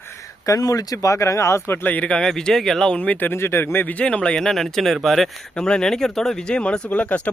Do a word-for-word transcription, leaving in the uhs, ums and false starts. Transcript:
கண் முழிச்சு பார்க்குறாங்க. ஹாஸ்பிட்டலில் இருக்காங்க. விஜய்க்கு எல்லாம் உண்மையும் தெரிஞ்சுட்டு இருக்குமே. விஜய் நம்மளை என்ன நினச்சின்னு இருப்பாரு? நம்மளை நினைக்கிறதோட விஜய் மனசுக்குள்ள கஷ்ட.